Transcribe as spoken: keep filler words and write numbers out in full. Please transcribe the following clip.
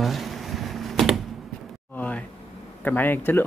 Rồi, cái máy này chất lượng.